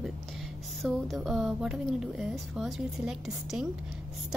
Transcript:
So what are we going to do is, first we'll select distinct.